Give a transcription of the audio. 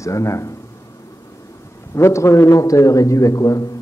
نعم. Votre lenteur est due à quoi?